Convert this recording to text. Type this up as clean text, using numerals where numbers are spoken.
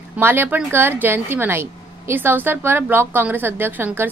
माल्यार्पण कर जयंती मनाई। इस अवसर पर ब्लॉक कांग्रेस अध्यक्ष शंकर।